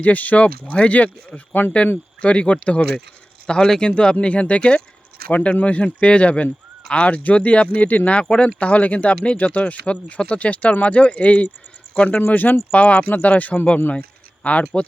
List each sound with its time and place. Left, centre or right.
0.0 s speech: left
2.2 s speech: left
3.4 s speech: centre